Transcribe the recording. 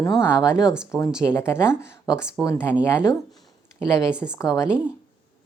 ఆవాలు, ఒక స్పూన్ జీలకర్ర, ఒక స్పూన్ ధనియాలు ఇలా వేసేసుకోవాలి.